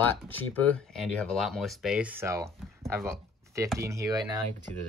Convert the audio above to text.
A lot cheaper and you have a lot more space. So I have about 50 in here right now. You can see there's